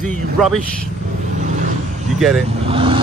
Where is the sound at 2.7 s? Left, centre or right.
Centre.